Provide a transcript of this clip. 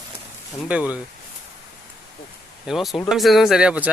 அன்பே ஒரு என்னமோ சொல்கிறேன், சரியா போச்சா?